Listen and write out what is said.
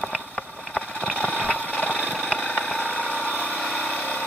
(no speech)